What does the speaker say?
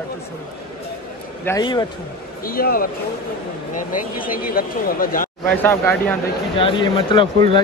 जाई वठूं इहा वठूं महंगी सहंगी वठूं बाबा। भाई साहब गाड़ियां देखी जा रही है, मतलब फुल।